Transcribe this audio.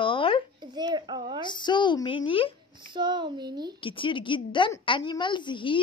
There are so many so many كتير جدا animals here.